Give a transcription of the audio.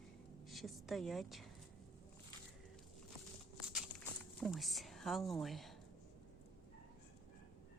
Ще стоять. Ось алоє.